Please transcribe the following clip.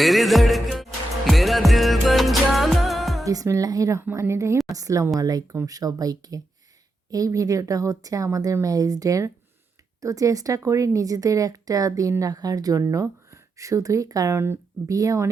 বিসমিল্লাহির রহমানির রহিম। আসসালামু আলাইকুম সবাইকে। এই ভিডিওটা হচ্ছে আমাদের ম্যারেজ ডের। তো চেষ্টা করি নিজেদের একটা দিন রাখার জন্য শুধুই, কারণ বিয়ে অনেক।